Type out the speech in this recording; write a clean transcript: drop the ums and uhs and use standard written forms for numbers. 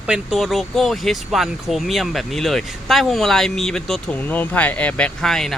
เป็นตัวโลโก้ H1 โครเมียมแบบนี้เลย ใต้พวงมาลัยมีเป็นตัวถุงลมภัยแอร์แบ็กให้นะ